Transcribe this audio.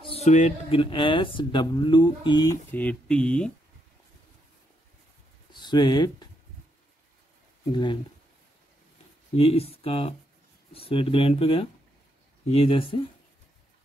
Sweat SWEAT, sweat gland, ये इसका sweat gland पे गया, ये जैसे।